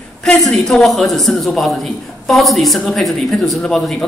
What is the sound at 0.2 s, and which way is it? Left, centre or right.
A woman's voice, centre.